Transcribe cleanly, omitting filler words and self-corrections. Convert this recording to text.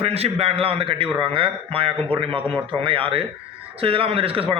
Friendship பேண்ட்லாம் வந்து கட்டி விட்றாங்க மாயாக்கும் பூர்ணிமாக்கும் ஒருத்தவங்க யார்? ஸோ இதெல்லாம் வந்து டிஸ்கஸ் பண்ண.